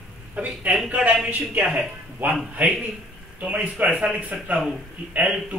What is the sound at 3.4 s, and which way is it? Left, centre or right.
Speech, right.